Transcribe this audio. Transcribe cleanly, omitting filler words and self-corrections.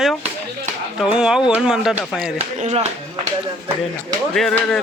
આવ્યો તો હું આવું હનુમાન દાદા પાસે. રે રે રે રે.